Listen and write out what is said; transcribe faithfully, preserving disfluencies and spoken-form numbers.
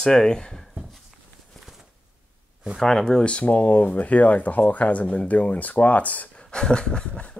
See, and kind of really small over here, like the Hulk hasn't been doing squats.